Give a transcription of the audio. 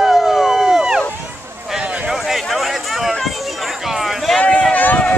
Hey, no head start.